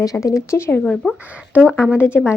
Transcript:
সাথে নিশ্চয়ই শেয়ার করবো। তো আমাদের যে